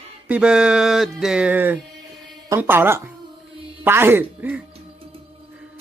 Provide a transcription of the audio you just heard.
Happy birthday ต้องเป่าละ ไป